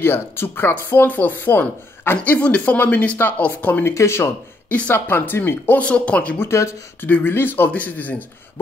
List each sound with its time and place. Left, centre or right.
0.0 s speech: left
2.2 s speech: left
3.8 s speech: left
4.6 s speech: left
5.8 s speech: left
6.5 s speech: left
7.0 s speech: left
7.7 s speech: left